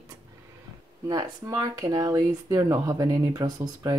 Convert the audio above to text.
And that's Mark and Ali's. They're not having any Brussels sprouts.